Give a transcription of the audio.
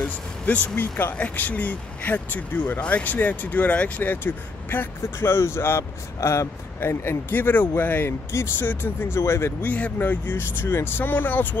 This week I actually had to do it. I actually had to do it. I actually had to pack the clothes up and give it away and give certain things away that we have no use to, and someone else will.